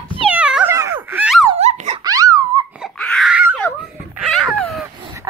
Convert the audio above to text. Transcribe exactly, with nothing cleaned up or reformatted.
Ow! Ow! Ow! Ow!